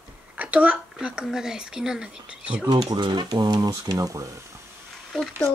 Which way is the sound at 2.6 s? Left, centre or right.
Right.